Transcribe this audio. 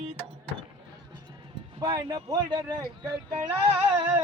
पण फोड रंग तळा.